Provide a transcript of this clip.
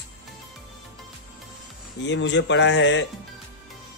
ये मुझे पड़ा है।